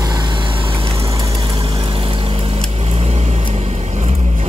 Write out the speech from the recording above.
(no speech)